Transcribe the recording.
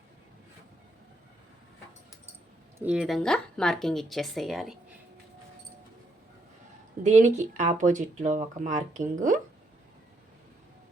ఈ విధంగా మార్కింగ్ ఇచ్చేసేయాలి. దీనికి ఆపోజిట్లో ఒక మార్కింగు.